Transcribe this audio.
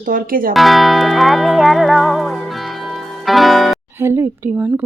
তর্কে যাব। Had me at low. Hello everyone.